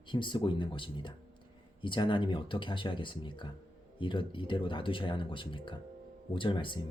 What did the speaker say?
힘쓰고 있는 것입니다. 이제 하나님이 어떻게 하셔야겠습니까? 이대로 놔두셔야 하는 것입니까? 5절 말씀입니다.